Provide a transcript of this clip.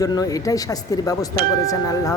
জন্য এটাই শাস্তির ব্যবস্থা করেছেন আল্লাহ।